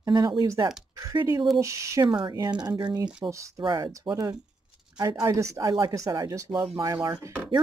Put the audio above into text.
And then it leaves that pretty little shimmer in underneath those threads. What a, I like I said, I just love Mylar.